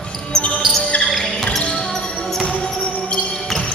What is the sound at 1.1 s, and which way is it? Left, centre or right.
Music, centre.